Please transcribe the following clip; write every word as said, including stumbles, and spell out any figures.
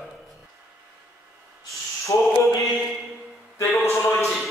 商工議帝国そのいち。